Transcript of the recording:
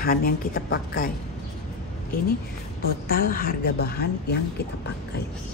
Bahan yang kita pakai. Ini total harga bahan yang kita pakai.